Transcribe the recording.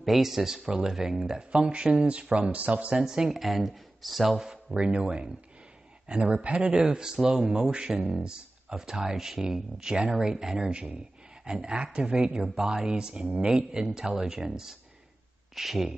Basis for living that functions from self-sensing and self-renewing. And the repetitive slow motions of Tai Chi generate energy and activate your body's innate intelligence, Qi.